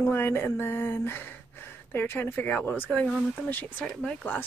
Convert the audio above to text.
Line, and then they were trying to figure out what was going on with the machine. Sorry, my glass.